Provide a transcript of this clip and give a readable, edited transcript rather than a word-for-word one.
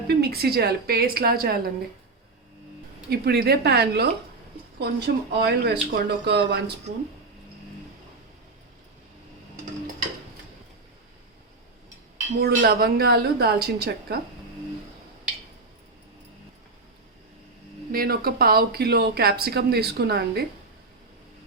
Mixie చేయాలి, పేస్ట్లా చేయాలండి. ఇప్పుడు ఇదే ప్యాన్లో కొంచెం ఆయిల్ వేసుకోండి, ఒక 1 స్పూన్. 3 లవంగాలు, దాల్చిన చెక్క. నేను ఒక పావు కిలో క్యాప్సికమ్ తీసుకున్నా అండి.